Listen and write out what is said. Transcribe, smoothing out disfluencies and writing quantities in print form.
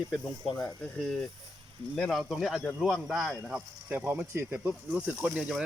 ที่เป็นพวงๆอ่ะก็คือ แน่นอนตรงนี้อาจจะร่วงได้นะครับ แต่พอมันฉีดเสร็จปุ๊บรู้สึกคนเดียวจะมา